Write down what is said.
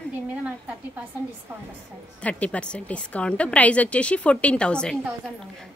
దీని మీద మనకి 30% డిస్కౌంట్ వస్తుంది. 30% డిస్కౌంట్. ప్రైస్ వచ్చేసి 14,000. 14,000 ఉంటుంది.